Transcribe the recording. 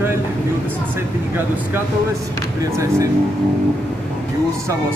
27 gadu skatuves, priecēsim jūs savos.